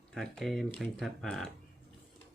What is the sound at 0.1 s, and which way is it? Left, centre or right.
Speech, centre.